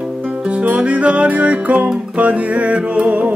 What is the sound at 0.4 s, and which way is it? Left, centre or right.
Music, right.